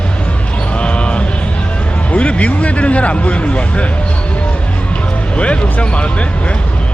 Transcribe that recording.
아, 오히려 미국 애들은 잘 안 보이는 것 같아. 왜? 미국 사람 많은데? 왜?